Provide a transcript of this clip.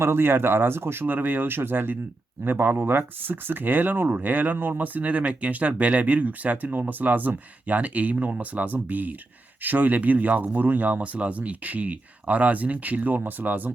Numaralı yerde arazi koşulları ve yağış özelliğine bağlı olarak sık sık heyelan olur. Heyelanın olması ne demek gençler? Bele bir yükseltinin olması lazım. Yani eğimin olması lazım 1. Şöyle bir yağmurun yağması lazım 2. Arazinin kirli olması lazım.